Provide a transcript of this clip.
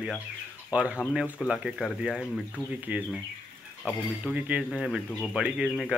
लिया और हमने उसको लाके कर दिया है मिट्ठू की केज में। अब वो मिट्ठू की केज में है, मिट्ठू को बड़ी केज में कर।